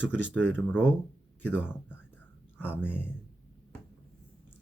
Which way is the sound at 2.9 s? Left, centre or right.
Centre.